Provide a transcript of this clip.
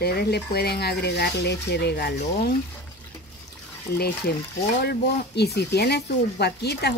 Ustedes le pueden agregar leche de galón, leche en polvo, y si tiene sus vaquitas.